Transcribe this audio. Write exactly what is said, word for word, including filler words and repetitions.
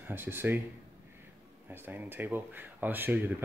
As you see, nice dining table. I'll show you the